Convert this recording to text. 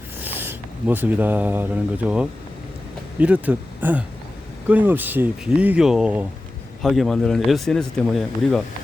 모습이다라는 거죠. 이렇듯 끊임없이 비교하게 만드는 SNS 때문에 우리가